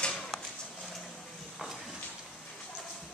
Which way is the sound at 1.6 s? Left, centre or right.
Centre.